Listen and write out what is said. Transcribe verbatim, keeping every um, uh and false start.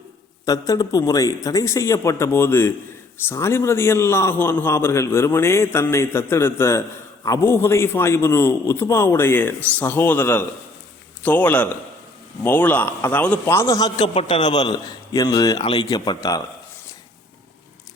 தத்தெடுப்பு முறை தடை செய்யப்பட்ட போது சாலிம் ரதியல்லாஹு அன்ஹு அவர்கள் வெறுமனே தன்னை தத்தெடுத்த அபூ ஹுதைஃபா இப்னு உத்பாவுடைய சகோதரர், தோழர், மௌலா, அதாவது பாதுகாக்கப்பட்ட நபர் என்று அழைக்கப்பட்டார்.